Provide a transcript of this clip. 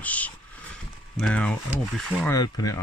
Now, before I open it